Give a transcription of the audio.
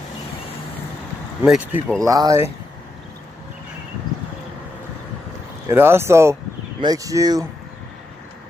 Makes people lie. It also makes you